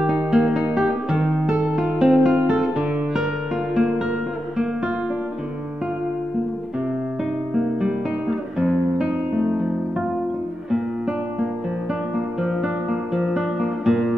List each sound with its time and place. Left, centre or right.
0.0 s music: centre
7.5 s music: centre
12.4 s music: centre